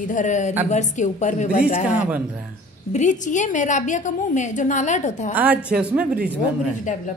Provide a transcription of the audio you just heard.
इधर रिवर्स के ऊपर में बन रहा है। कहाँ बन रहा है ब्रिज? ये में राबिया का मुंह में जो नाला तो था। अच्छा, उसमें ब्रिज बन रहा है। डेवलप।